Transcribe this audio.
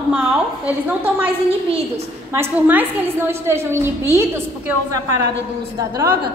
Normal, eles não estão mais inibidos, mas por mais que eles não estejam inibidos, porque houve a parada do uso da droga,